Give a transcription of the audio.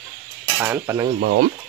បានប៉ុណ្ណឹងហ្មង។